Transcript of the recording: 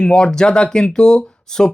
মর্যাদা কিন্তু।